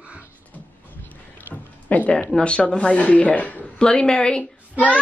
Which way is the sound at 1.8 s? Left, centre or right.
Left.